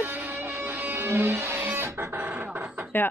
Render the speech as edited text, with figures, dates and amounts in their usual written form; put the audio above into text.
Ja.